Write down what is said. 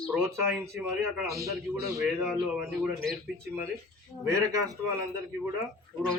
ప్రోత్సహించి మరి అక్కడ అందరికీ కూడా వేదాలు అవన్నీ కూడా నేర్పించి మరి వేరే కాస్ట్ వాళ్ళందరికీ కూడా.